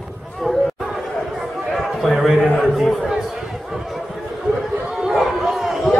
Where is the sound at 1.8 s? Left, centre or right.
Centre.